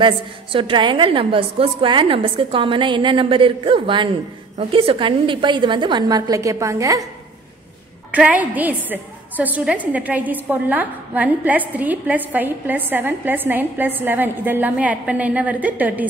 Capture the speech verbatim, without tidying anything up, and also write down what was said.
So triangle நம்பர்ஸ்க்கும் square நம்பர்ஸ்க்கு காமனாக என்ன number இருக்கு? One. Okay, so கண்டிப்பாக இது வந்து ஒன் மார்க்ல கேட்பாங்க. Try this. So students, இந்த ட்ரை this போடலாம். One plus three plus five plus seven plus nine plus eleven இதெல்லாமே ஆட் பண்ண என்ன வருது? தேர்ட்டி.